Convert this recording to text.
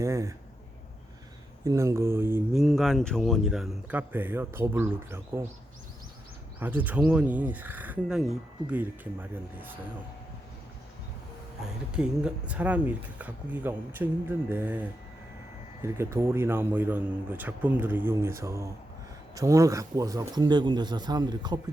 있는 그 이 민간 정원이라는 카페예요. 더블룩이라고. 아주 정원이 상당히 이쁘게 이렇게 마련돼 있어요. 이렇게 사람이 이렇게 가꾸기가 엄청 힘든데 이렇게 돌이나 뭐 이런 그 작품들을 이용해서 정원을 가꾸어서 군데군데서 사람들이 커피.